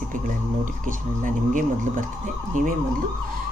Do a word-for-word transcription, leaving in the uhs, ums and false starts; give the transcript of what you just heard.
ರೆಸಿಪಿಗಳಲ್ಲಿ notification ಎಲ್ಲ ನಿಮಗೆ ಮೊದಲು ಬರ್ತದೆ, ನೀವೇ ಮೊದಲು.